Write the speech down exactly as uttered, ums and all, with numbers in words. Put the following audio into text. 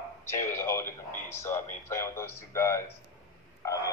Chandler's a whole different beast. So, I mean, playing with those two guys, I mean,